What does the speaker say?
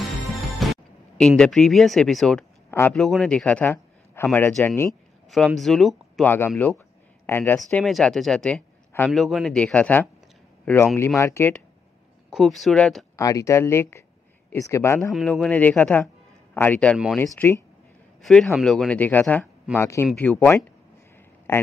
In the previous episode आप लोगों ने देखा था हमारा journey from Zuluk to Agamlok and रास्ते में जाते जाते हम लोगों ने देखा था रोंगली मार्केट, खूबसूरत आरितार लेक। इसके बाद हम लोगों ने देखा था आरितार मॉनेस्ट्री, फिर हम लोगों ने देखा था माखिम view point. And.